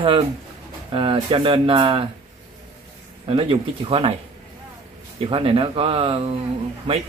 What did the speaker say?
Hơn, cho nên nó dùng cái chìa khóa này. Chìa khóa này nó có mấy.